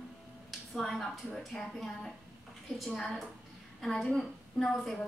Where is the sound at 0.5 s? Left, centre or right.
Centre.